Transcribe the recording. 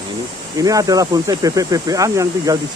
Ini adalah bonsai bebek-bebekan yang tinggal di